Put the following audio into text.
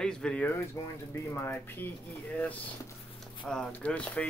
Today's video is going to be my PES Ghostface.